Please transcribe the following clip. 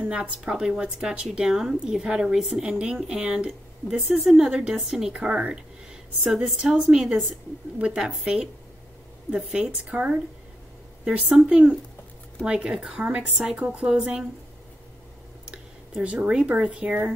And that's probably what's got you down. You've had a recent ending, and this is another destiny card. So this tells me this with that fate, the Fates card, there's something like a karmic cycle closing. There's a rebirth here.